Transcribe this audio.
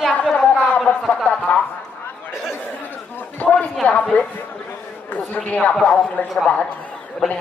यहाँ पे मौका बन सकता था, थोड़ी सी यहाँ पे यहाँ पे आउट लाइन के बाहर।